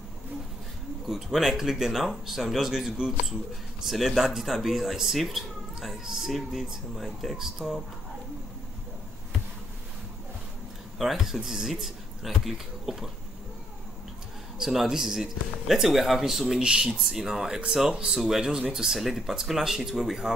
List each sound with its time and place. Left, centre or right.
1.0 s speech: centre
11.0 s speech: centre
14.6 s speech: centre
16.6 s speech: centre
17.0 s speech: centre